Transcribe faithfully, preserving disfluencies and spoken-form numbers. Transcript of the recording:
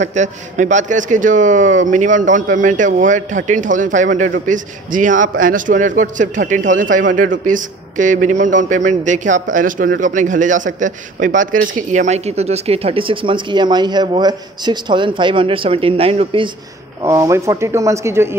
सकते हैं। वहीं बात करें इसके जो minimum down payment है वो है thirteen thousand five hundred rupees. जी हाँ, आप N S two hundred को सिर्फ thirteen thousand five hundred rupees के minimum down payment देके आप N S two hundred को अपने घर ले जा सकते हैं। वहीं बात करें इसकी E M I की, तो जो इसकी thirty six months की E M I है वो है six thousand five hundred seventy nine rupees. वहीं forty two months की जो।